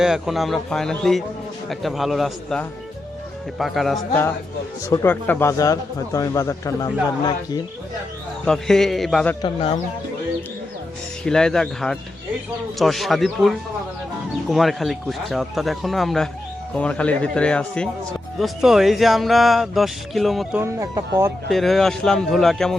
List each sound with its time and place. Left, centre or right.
0.0 s a man's voice: centre
8.4 s speech: centre
9.4 s speech: left
11.2 s speech: centre
14.5 s speech: centre
21.5 s speech: centre